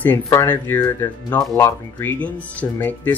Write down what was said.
See in front of you, there's not a lot of ingredients to make this.